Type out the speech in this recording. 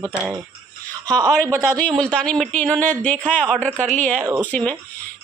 बताएं। हाँ, और एक बता दूँ, ये मुल्तानी मिट्टी इन्होंने देखा है, ऑर्डर कर लिया है उसी में।